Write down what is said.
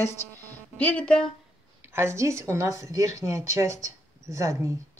Переда, а здесь у нас верхняя часть задней.